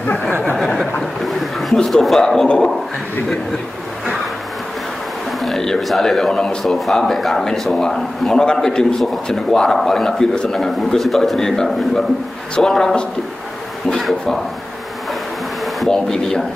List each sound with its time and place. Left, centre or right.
1.2 s a sound: centre
1.8 s speech: centre
5.4 s speech: centre
15.9 s speech: centre